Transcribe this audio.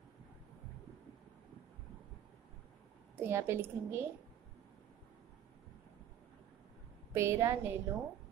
तो यहाँ पे लिखेंगे पैरालेलोग्राम।